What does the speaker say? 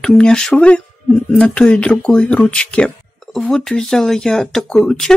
У меня швы на той и другой ручке. Вот вязала я такой участок.